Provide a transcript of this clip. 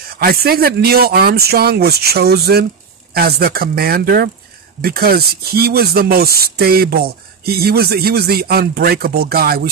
I think that Neil Armstrong was chosen as the commander because he was the most stable. He was the unbreakable guy. We